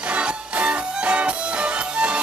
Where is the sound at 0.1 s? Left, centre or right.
Right.